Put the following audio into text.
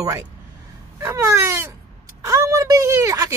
Right. I'm like, I don't want to be here. I can.